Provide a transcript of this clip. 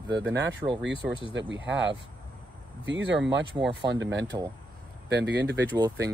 The natural resources that we have, these are much more fundamental than the individual things.